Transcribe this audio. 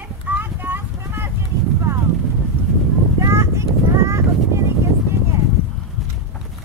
FAK shromážděný sval. KXH od stěny ke stěně.